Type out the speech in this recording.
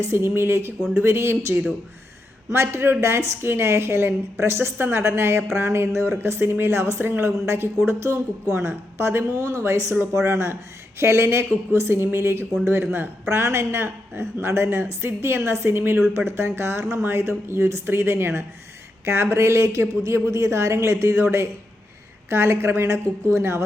സിനിമയിലേക്ക് കൊണ്ടുവരികയും ചെയ്തു. മറ്റൊരു ഡാൻസ് ക്വീനായ ഹെലൻ, പ്രശസ്ത നടനായ പ്രാൺ എന്നിവർക്ക് സിനിമയിൽ അവസരങ്ങൾ ഉണ്ടാക്കി കൊടുത്തതും കുക്കുവാണ്. 13 വയസ്സുള്ളപ്പോഴാണ് ഹെലനെ കുക്കു സിനിമയിലേക്ക് കൊണ്ടുവരുന്നത്. പ്രാൺ എന്ന നടന് സിദ്ധി എന്ന സിനിമയിൽ ഉൾപ്പെടുത്താൻ കാരണമായതും ഈ ഒരു സ്ത്രീ തന്നെയാണ്. കാബറയിലേക്ക് പുതിയ പുതിയ താരങ്ങൾ എത്തിയതോടെ കാലക്രമേണ കുക്കുവിന്.